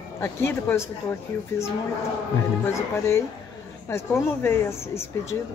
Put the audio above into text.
Aqui, depois que eu tô aqui, eu fiz muito. Aí depois eu parei. Mas como veio esse pedido,